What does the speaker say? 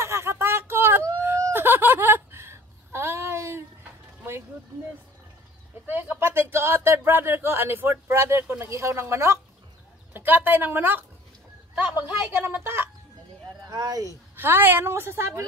Nakakatakot. Ay, my goodness. Ito yung kapatid ko, oh, third brother ko, ani fourth brother ko, nag-ihaw ng manok. Nagkatay ng manok. Ta, mag-hi ka naman, ta. Hi. Hi, anong masasabi?